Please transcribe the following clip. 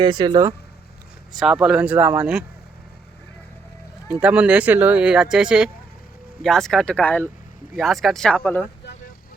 వేసిళ్ళు చేపలు పెంచుదామని. ఇంతకుముందు వేసిళ్ళు. ఇది వచ్చేసి గ్యాస్ కట్టు కాయలు, గ్యాస్ కట్టు చేపలు.